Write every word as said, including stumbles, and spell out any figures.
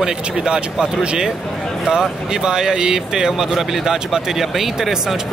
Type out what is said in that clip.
Conectividade quatro G, tá? E vai aí ter uma durabilidade de bateria bem interessante.